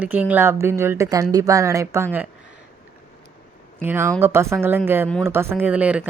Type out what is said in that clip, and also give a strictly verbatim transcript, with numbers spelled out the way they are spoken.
இருக்கீங்களா அப்படின்னு சொல்லிட்டு கண்டிப்பாக நினைப்பாங்க. ஏன்னா அவங்க பசங்களும் இங்கே மூணு பசங்க இதில் இருக்காங்க.